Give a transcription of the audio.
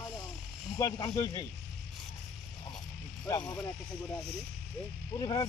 কাম চলছে। হবে না, একটা গোটা আছে রে। ওরে।